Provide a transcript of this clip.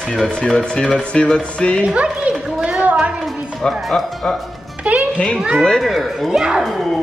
Let's see, let's see, let's see, let's see. If I get glue, I'm going to be surprised. Pink glitter. Pink glitter. Ooh. Yes!